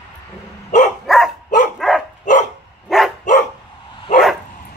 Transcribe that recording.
(no speech)